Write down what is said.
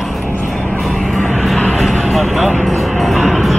감사합니다.